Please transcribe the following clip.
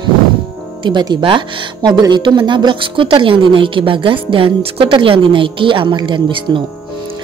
Tiba-tiba, mobil itu menabrak skuter yang dinaiki Bagas dan skuter yang dinaiki Amar dan Wisnu.